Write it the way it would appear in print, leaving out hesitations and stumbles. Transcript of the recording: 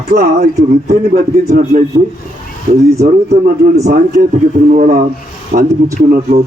అట్లా ఇటు వృత్తిని బతికించినట్లయితే ఈ జరుగుతున్నటువంటి సాంకేతికతను కూడా అందిపుచ్చుకున్నట్లు.